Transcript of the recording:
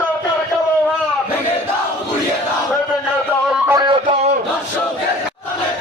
কালো হাত ভেঙে দাও, গুড়িয়ে দাও। ভেঙে দাও, গুড়িয়ে দাও।